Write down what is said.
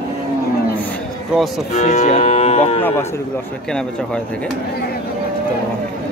Cross of Friesian বকনা বাছুরগুলো আসলে কেনা বেচা হয়ে থাকে। তো।